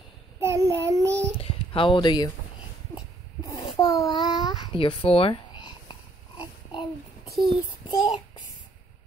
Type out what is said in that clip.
The nanny. How old are you? 4. You're 4? And 6.